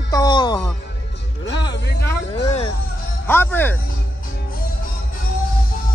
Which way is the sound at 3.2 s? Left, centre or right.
Centre.